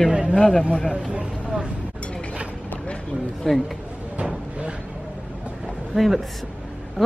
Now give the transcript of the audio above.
Надо, можно. What do you think? I think it looks a